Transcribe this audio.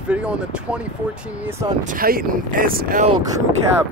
Video on the 2014 Nissan Titan SL Crew Cab.